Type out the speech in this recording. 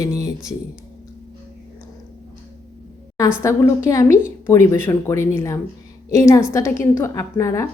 নিয়েছি। নাস্তাগুলোকে আমি পরিবেশন করে নিলাম। এই নাস্তাটা কিন্তু আপনারা